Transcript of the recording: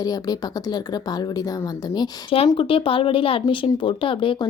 சரி, அப்படியே பக்கத்தில் இருக்கிற பால்வாடி தான் வந்தோமே. ஷேம் குட்டியே பால்வாடியில் அட்மிஷன் போட்டு அப்படியே கொஞ்சம்.